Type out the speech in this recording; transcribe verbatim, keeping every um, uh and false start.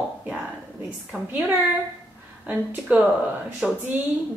Yeah, this computer. 嗯，这个手机。